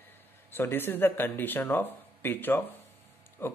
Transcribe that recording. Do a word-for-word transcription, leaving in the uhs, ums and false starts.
So this is the condition of pitch off.